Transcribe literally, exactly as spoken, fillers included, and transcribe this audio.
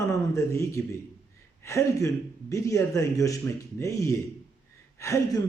Ana'nın dediği gibi her gün bir yerden göçmek ne iyi. Her gün.